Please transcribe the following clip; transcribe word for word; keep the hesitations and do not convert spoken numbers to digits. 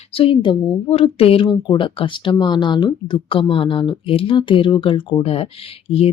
So இந்த ஒவ்வொரு தேர்வும் கூட கஷ்டமானாலும் துக்கமானாலும் எல்லா தேர்வுகள் கூட.